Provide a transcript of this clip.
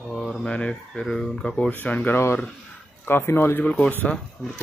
और मैंने फिर उनका कोर्स ज्वाइन करा और काफ़ी नॉलेजेबल कोर्स था।